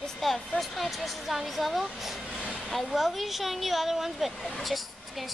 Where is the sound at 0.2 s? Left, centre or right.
Centre.